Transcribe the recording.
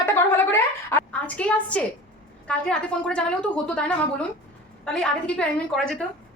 করো ভালো করে। আর আজকেই আসছে, কালকে রাতে ফোন করে জানালেও তো হতো, তাই না মা বলুন? তাহলে আগে থেকে একটু অ্যারেঞ্জমেন্ট করা যেত।